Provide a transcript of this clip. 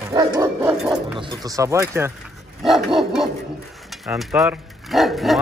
У нас тут и собаки. Антар.